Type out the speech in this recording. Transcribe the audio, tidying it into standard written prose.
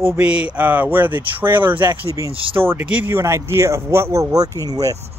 Will be where the trailer is actually being stored to give you an idea of what we're working with.